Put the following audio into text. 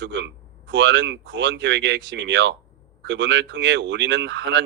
죽음, 부활은 구원 계획의 핵심이며 그분을 통해 우리는 하나님과